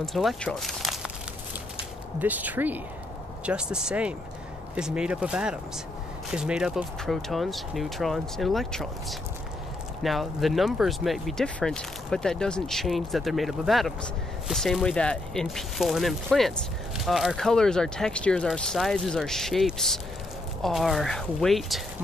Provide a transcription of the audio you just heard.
And electrons. This tree, just the same, is made up of atoms, is made up of protons, neutrons, and electrons. Now, the numbers might be different, but that doesn't change that they're made up of atoms. The same way that in people and in plants, our colors, our textures, our sizes, our shapes, our weight.